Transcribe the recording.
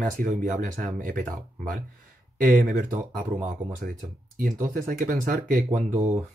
Me ha sido inviable, o sea, he petado, ¿vale? Me he visto abrumado, como os he dicho. Y entonces hay que pensar que cuando